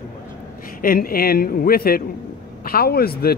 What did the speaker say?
And with it, how was the